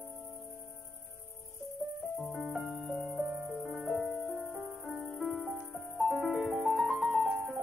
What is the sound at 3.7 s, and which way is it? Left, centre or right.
Music, centre.